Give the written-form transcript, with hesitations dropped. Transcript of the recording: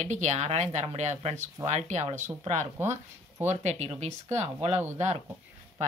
ரேட்டுக்கு யாராலையும் தர முடியாது ஃப்ரெண்ட்ஸ். குவாலிட்டி அவ்வளோ சூப்பராக இருக்கும். 430 ருபீஸ்க்கு அவ்வளோ இதாக இருக்கும்.